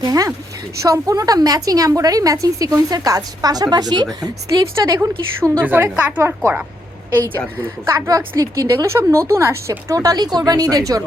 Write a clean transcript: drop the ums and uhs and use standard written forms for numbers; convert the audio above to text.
হ্যাঁ, সম্পূর্ণটা matching embroidery, matching সিকোয়েন্সের কাজ। পাশাপাশি স্লিভসটা দেখুন কি সুন্দর করে কাটওয়ার্ক করা। এই যে কাটওয়ার্ক স্লিভ কিন্তু এগুলো সব নতুন আসছে টোটালি কোরবানি ঈদের জন্য।